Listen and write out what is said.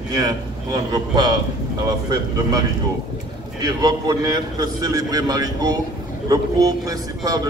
Bien prendre part à la fête de Marigot et reconnaître que célébrer Marigot, le port principal de